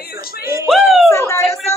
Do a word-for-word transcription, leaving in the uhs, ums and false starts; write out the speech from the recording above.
Woo!